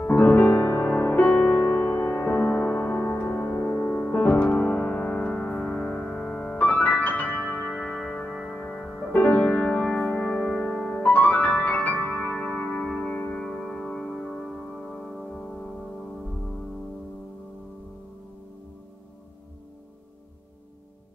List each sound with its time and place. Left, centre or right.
0.0 s music: left
1.7 s music: left; by 8.5 s centre
8.5 s music: centre
9.6 s music: centre
10.5 s music: centre
10.9 s music: left